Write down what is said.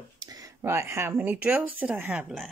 Right, how many drills did I have left?